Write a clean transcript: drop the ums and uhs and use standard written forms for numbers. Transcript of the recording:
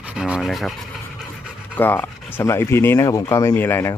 อ๋อนะครับ ก็สำหรับ EP นี้นะครับผมก็ไม่มีอะไรนะครับ